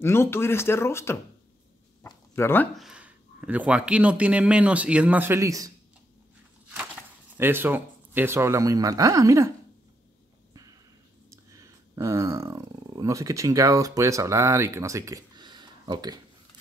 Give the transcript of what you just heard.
No tuviera este rostro, ¿verdad? El Joaquín no tiene menos y es más feliz. Eso habla muy mal. Ah, mira. No sé qué chingados puedes hablar y que no sé qué. Ok.